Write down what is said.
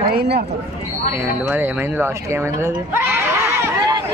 ఏంటి మరి ఏమైంది లాస్ట్కి? ఏమైంది అది?